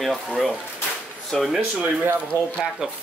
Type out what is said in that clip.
Up for real. So initially we have a whole pack of